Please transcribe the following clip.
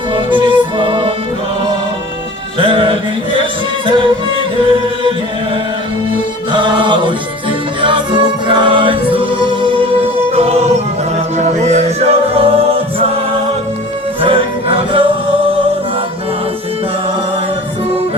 Schodzi słonko, żeby pieśni jedynie na ojczyzny piasku krańcu, to jezior oczach, rzek ramionach naszych tańcu.